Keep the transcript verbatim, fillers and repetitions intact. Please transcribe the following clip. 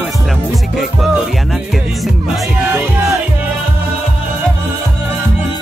Nuestra música ecuatoriana que dicen mis seguidores.